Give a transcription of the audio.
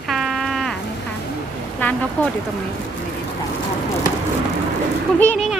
ค่ะนี่ค่ะ ร้านข้าวโพดอยู่ตรงนี้ คุณพี่นี่ไง